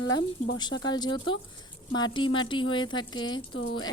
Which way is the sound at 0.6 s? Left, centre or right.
Centre.